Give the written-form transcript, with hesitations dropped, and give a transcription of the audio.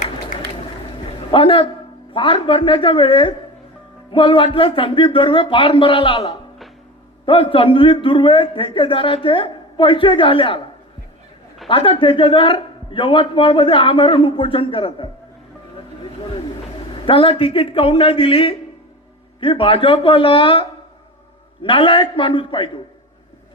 आणि फॉर्म भरण्याच्या वेळेस मला वाटलं संदीप धुर्वे फॉर्म भरायला आला, तर संदीप धुर्वे ठेकेदाराचे पैसे घ्यायला आला. आता ठेकेदार यवतमाळमध्ये आमरण उपोषण करत आहे. त्याला तिकीट काऊन नाही दिली की भाजपला नालायक माणूस पाहिजे.